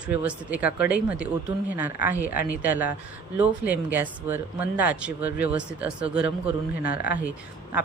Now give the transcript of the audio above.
व्यवस्थित एका कढईमध्ये ओतून घेणार आहे आणि त्याला लो फ्लेम गॅसवर मंद आचेवर व्यवस्थित असं गरम करून घेणार आहे.